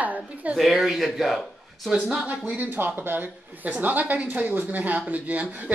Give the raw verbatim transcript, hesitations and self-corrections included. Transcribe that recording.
Because There you go. So it's not like we didn't talk about it. It's not like I didn't tell you it was gonna happen again.